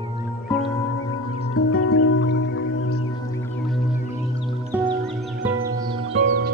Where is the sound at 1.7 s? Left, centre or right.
Left.